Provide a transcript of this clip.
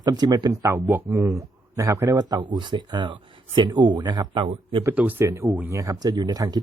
ตามจริงมันเป็นเต่าบวกงูนะครับเขาเรียกว่าเต่าอูเสียนอู่นะครับเต่าหรือประตูเสียนอู่อย่างเงี้ยครับจะอยู่ในทางทิศ